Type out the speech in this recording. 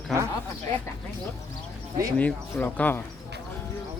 ครับ ทีนี้เราก็